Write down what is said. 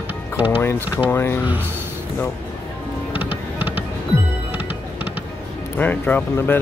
Coins, coins. Nope. All right, dropping the bet.